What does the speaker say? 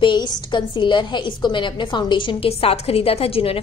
Based concealer है। इसको मैंने अपने फाउंडेशन के साथ खरीदा था। जिन्होंने